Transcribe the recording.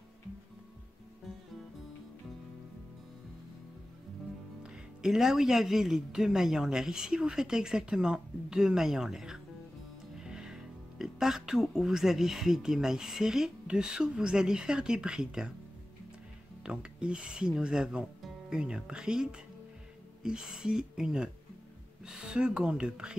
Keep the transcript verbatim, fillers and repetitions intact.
Et là où il y avait les deux mailles en l'air, ici, vous faites exactement deux mailles en l'air. Partout où vous avez fait des mailles serrées, dessous, vous allez faire des brides. Donc ici, nous avons une bride, ici, une seconde bride.